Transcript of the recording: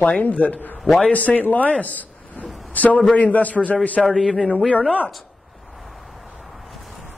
Complained that why is St. Elias celebrating Vespers every Saturday evening and we are not?